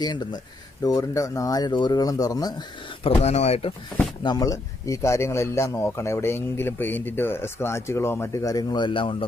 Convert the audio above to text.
ചെയ്യേണ്ടുന്നത്. ഡോറിന്റെ 4 ഡോറുകളും തുറന്ന് പ്രധാനമായിട്ടും നമ്മൾ ഈ കാര്യങ്ങളെല്ലാം നോക്കണം. എവിടെയെങ്കിലും പെയിൻറ്റിന്റെ സ്ക്രാച്ചുകളോ മറ്റു കാര്യങ്ങളോ എല്ലാം ഉണ്ടോ.